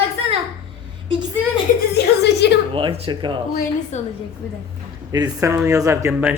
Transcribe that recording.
Baksana. İkisini de düz yazmışım. Vay çakal. Bu Enis olacak, bir dakika. Enis, sen onu yazarken ben